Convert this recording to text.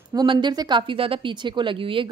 वो मंदिर से काफ़ी ज़्यादा पीछे को लगी हुई है।